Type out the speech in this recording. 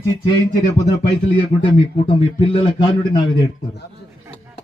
చేయించి రేపొద్దున పైసలు ఇవ్వకుంటే మీ కుటుంబం, మీ పిల్లల కానుండి నా మీద ఎడతారు.